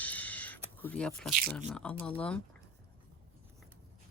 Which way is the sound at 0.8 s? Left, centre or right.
Centre.